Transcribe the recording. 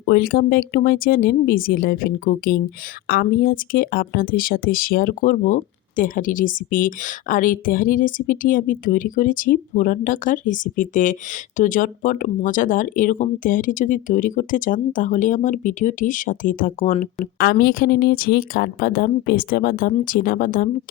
Welcome back to my channel Busy Life in Cooking. আমি আজকে আপনাদের সাথে শেয়ার করব তেহারি রেসিপি। আর এই তেহারি রেসিপিটি আমি তৈরি করেছি পুরান ঢাকার রেসিপিতে। তো ঝটপট মজাদার এরকম তেহারি যদি তৈরি করতে চান তাহলে আমার ভিডিওটির সাথেই থাকুন। আমি এখানে নিয়েছি কাঠবাদাম, পেস্তা বাদাম, বাদাম।